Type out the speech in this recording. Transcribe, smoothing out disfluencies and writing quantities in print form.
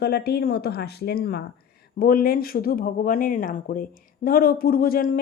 গলাটির মতো হাসলেন মা। বললেন, শুধু ভগবানের নাম করে। ধরো পূর্বজন্মে।